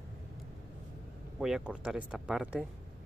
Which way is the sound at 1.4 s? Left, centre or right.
Centre.